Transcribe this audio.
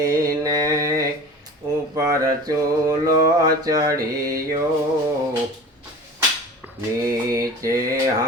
ને ઉપર ચૂલો ચડિયો, નીચે.